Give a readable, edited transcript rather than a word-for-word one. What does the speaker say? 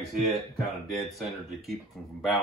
hit, kind of dead center to keep them from bouncing.